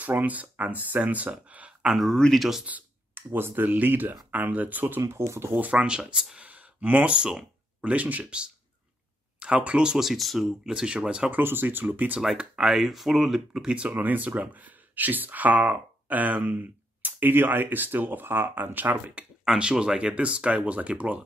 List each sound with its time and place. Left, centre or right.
0.0 s speech: right
1.9 s speech: centre
3.2 s speech: right
5.0 s speech: right
5.5 s speech: right
5.8 s speech: centre
6.3 s a sound: right
7.8 s speech: right
10.0 s speech: centre
10.6 s speech: centre
11.3 s speech: right
12.6 s speech: centre
13.5 s speech: centre
19.6 s speech: centre